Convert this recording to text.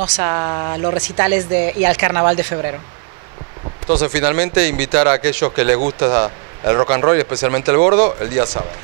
A los recitales y al carnaval de febrero. Entonces, finalmente, invitar a aquellos que les gusta el rock and roll, especialmente el bordo, el día sábado.